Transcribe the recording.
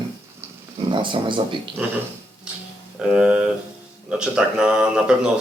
Na same zabiegi. Znaczy tak, na pewno.